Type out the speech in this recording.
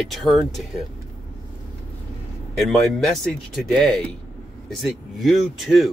I turned to him. And my message today is that you too